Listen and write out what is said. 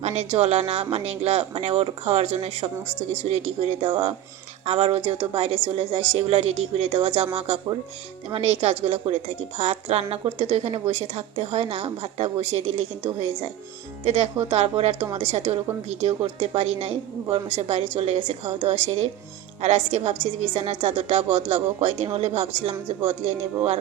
মানে জল আনা, মানে এগুলা মানে ওর খাওয়ার জন্য সমস্ত কিছু রেডি করে দেওয়া। আবার ও যেহেতু বাইরে চলে যায় সেগুলো রেডি করে দেওয়া, জামা কাপড়, মানে এই কাজগুলো করে থাকি। ভাত রান্না করতে তো এখানে বসে থাকতে হয় না, ভাতটা বসিয়ে দিলে কিন্তু হয়ে যায়। তো দেখো তারপরে আর তোমাদের সাথে ওরকম ভিডিও করতে পারি নাই, বরমশাই বাইরে চলে গেছে খাওয়া দাওয়া সেরে। আর আজকে ভাবছি যে বিছানার চাদরটা বদলাবো, কয়েকদিন হলে ভাবছিলাম যে বদলিয়ে নেবো, আর।